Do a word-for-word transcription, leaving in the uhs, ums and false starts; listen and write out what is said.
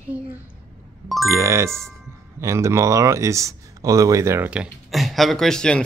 Yes. And the molar is all the way there, okay. I have a question.